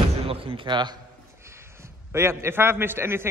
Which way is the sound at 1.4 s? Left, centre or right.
Right.